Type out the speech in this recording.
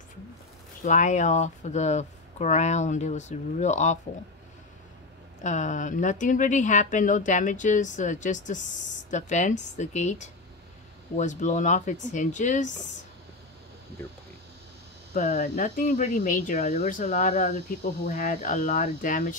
fly off the ground. It was real awful. Nothing really happened, no damages, just the fence, the gate was blown off its hinges. But nothing really major. There was a lot of other people who had a lot of damage.